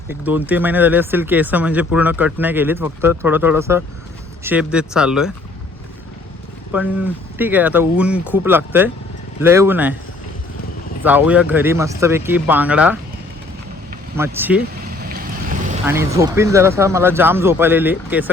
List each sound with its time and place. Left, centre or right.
0.1 s speech: centre
6.7 s speech: centre
11.0 s speech: centre
14.2 s speech: centre
14.8 s boat: right
15.9 s speech: centre